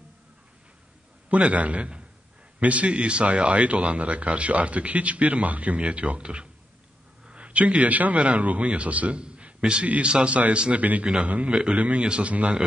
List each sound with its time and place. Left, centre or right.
1.3 s a man's voice: right